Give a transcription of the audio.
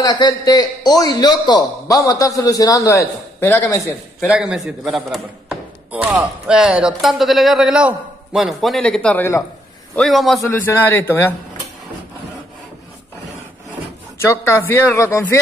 La gente, hoy loco, vamos a estar solucionando esto. Esperá que me siente, esperá que me siente, pará, pará, pará. Pero tanto que le había arreglado. Bueno, ponele que está arreglado. Hoy vamos a solucionar esto, mirá. Choca fierro con fierro.